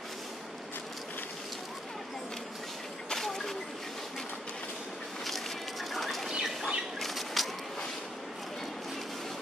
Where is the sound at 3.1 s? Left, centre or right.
Centre.